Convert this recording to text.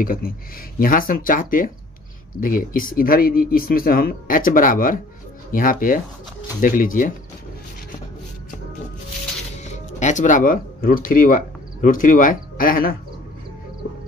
दिक्कत नहीं। यहाँ से हम चाहते, देखिए इस इधर यदि इसमें से हम h बराबर यहाँ पे देख लीजिए, h बराबर √3y आया है ना।